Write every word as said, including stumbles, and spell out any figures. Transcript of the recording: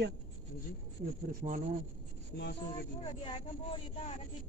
हां जी। ये उप्पर समान होना। समान।